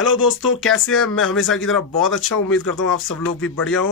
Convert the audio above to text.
Hello दोस्तों, कैसे हैं? मैं हमेशा की तरह बहुत अच्छा हूँ। उम्मीद करता हूँ आप सब लोग भी बढ़िया हो।